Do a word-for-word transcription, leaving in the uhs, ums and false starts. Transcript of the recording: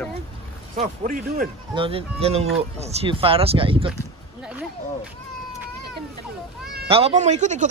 Sof, what are you doing? No, dia, dia nunggu si Faras nggak ikut. Enggak ini. Oh. Kan kita dulu. Gak apa-apa, mau ikut ikut.